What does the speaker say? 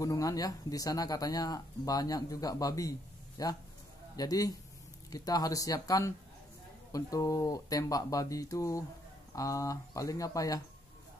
Pegunungan ya. Di sana katanya banyak juga babi ya. Jadi kita harus siapkan untuk tembak babi itu paling apa ya?